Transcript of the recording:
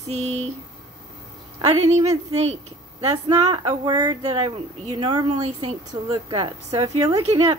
I didn't even think. That's not a word that you normally think to look up. So if you're looking up